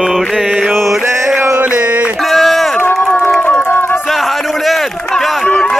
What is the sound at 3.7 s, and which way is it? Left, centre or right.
Music, left.